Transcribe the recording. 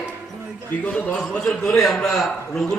বিগত 10 বছর ধরে আমরা রঘু।